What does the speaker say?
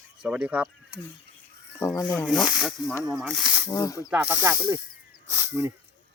สวัสดีครับ เขาว่าแล้วเนาะ แล้วสิหมานบ่หมานไปจ้ากับจ้าไปเลย มื้อนี้